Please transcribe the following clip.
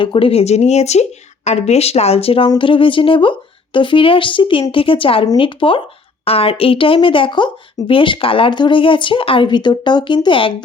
করে ভেজে নিয়েছি আর বেশ লালচে রং ধরে ভেজে নেব। তো ফিরে আসছি 3 থেকে 4 মিনিট পর। আর এই টাইমে দেখো বেশ কালার ধরে গেছে আর ভিতরটাও কিন্তু একদম।